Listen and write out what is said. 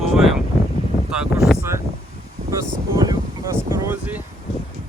Лобовим також все без сколів, без корозії.